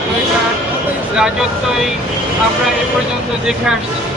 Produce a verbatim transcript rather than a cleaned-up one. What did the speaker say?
রাজত্বই আমরা এ পর্যন্ত দেখে আসছি।